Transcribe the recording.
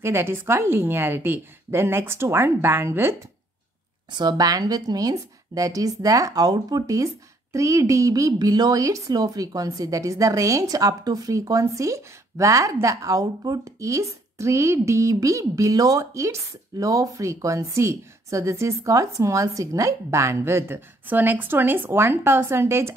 Okay, that is called linearity. The next one, bandwidth. So bandwidth means that is the output is 3 dB below its low frequency. That is the range up to frequency where the output is 3 dB below its low frequency. So this is called small signal bandwidth. So next one is 1%